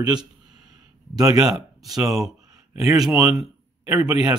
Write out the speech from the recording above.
Just dug up. So, and here's one. Everybody has.